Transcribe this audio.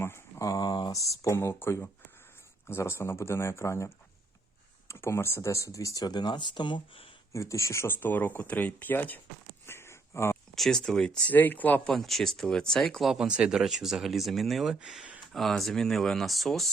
З помилкою. Зараз вона буде на екрані. По Мерседесу 211 2006 року 3.5. Чистили цей клапан, чистили цей клапан, цей, до речі, взагалі замінили. Замінили насос.